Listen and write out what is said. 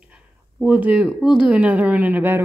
We'll do another one in about a